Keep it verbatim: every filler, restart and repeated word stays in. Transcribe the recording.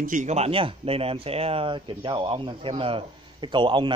Anh chị các bạn nhé. Đây là em sẽ kiểm tra ổ ong là xem là cái cầu ong.